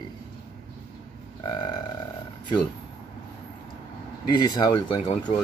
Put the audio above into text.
fuel. This is how you can control.